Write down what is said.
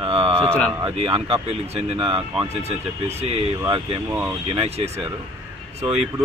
అది అనకాపల్లికి చెందిన కాన్స్టిట్యున్సీ అని చెప్పేసి వారికి ఏమో డినై చేశారు. సో ఇప్పుడు.